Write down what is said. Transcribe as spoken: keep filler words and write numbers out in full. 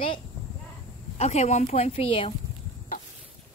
It? Okay, one point for you.